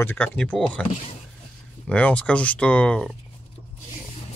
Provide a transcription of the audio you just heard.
Вроде как неплохо. Но я вам скажу, что